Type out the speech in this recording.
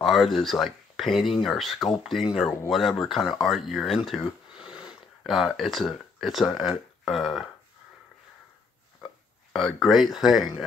Art is like painting or sculpting or whatever kind of art you're into. It's a great thing.